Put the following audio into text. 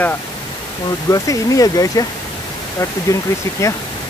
Ya, menurut gua sih ini ya guys ya, air terjun Krisiknya.